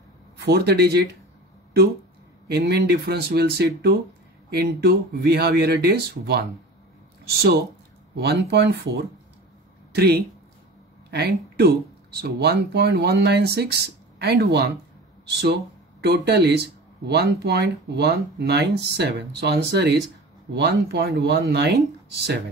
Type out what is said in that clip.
Fourth digit 2, in mean difference we will see 2 into we have here it is 1. So 1.4, 3 and 2. So 1.196 and 1. So total is 1.197. So answer is 1.197.